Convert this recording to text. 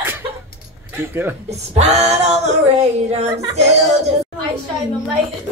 Keep going. Despite all my rage, I'm still just. I shine the light.